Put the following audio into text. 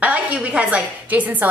I like you because like Jason's so